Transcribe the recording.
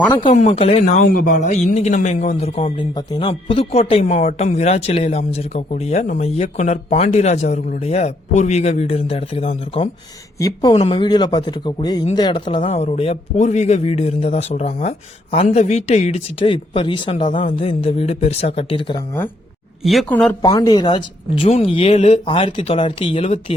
வணக்கம் மக்களே, நான் உங்க பாலா. இன்னைக்கு நம்ம எங்க வந்திருக்கோம் அப்படின்னு பார்த்தீங்கன்னா, புதுக்கோட்டை மாவட்டம் விராச்சிலையில் அமைஞ்சிருக்கக்கூடிய நம்ம இயக்குனர் பாண்டிராஜ் அவர்களுடைய பூர்வீக வீடு இருந்த இடத்துக்கு தான் வந்திருக்கோம். இப்போ நம்ம வீடியோவில் பார்த்துட்டு இருக்கக்கூடிய இந்த இடத்துல தான் அவருடைய பூர்வீக வீடு இருந்ததா சொல்றாங்க. அந்த வீட்டை இடிச்சிட்டு இப்போ ரீசெண்டாக தான் வந்து இந்த வீடு பெருசாக கட்டியிருக்கிறாங்க. இயக்குனர் பாண்டியராஜ் ஜூன் 7, 1970.